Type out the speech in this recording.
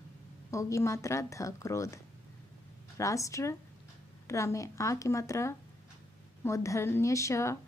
ओ की मात्रा ध, क्रोध। राष्ट्र, रा में आ की मात्रा मूर्धन्य श।